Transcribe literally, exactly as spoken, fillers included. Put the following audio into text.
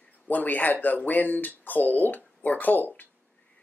When we had the wind cold or cold.